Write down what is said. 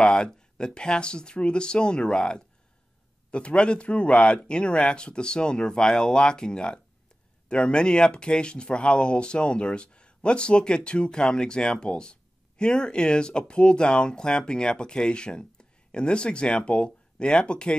Rod that passes through the cylinder rod. The threaded through rod interacts with the cylinder via a locking nut. There are many applications for hollow hole cylinders. Let's look at two common examples. Here is a pull-down clamping application. In this example, the application